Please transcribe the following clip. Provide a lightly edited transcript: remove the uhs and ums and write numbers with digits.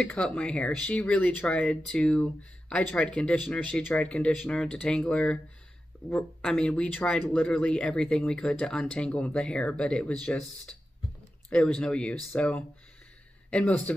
Cut my hair. She really tried to, I tried conditioner, she tried conditioner, detangler. I mean, we tried literally everything we could to untangle the hair, but it was just, it was no use. So, and most of